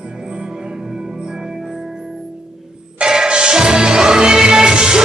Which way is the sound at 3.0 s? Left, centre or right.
Right.